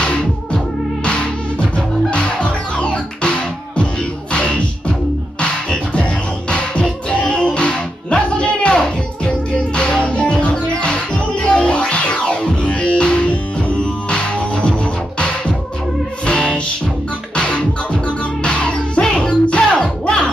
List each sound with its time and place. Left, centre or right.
0.0 s music: left
9.8 s music: left